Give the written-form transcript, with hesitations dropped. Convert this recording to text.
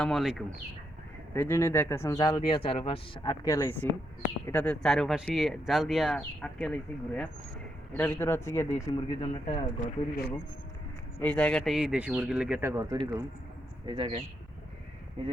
আসসালামু আলাইকুম। এই জন্য দেখতেছেন জাল দিয়া চারপাশ আটকে লাইছি, এটাতে চারপাশই জাল দিয়া আটকে লাইছি ঘুরে। এটার ভিতরে হচ্ছে গিয়ে দেশি মুরগির জন্য একটা ঘর তৈরি করব। এই জায়গাটাই দেশি মুরগির লেগে একটা ঘর তৈরি করব। এই জায়গায়। এই যে।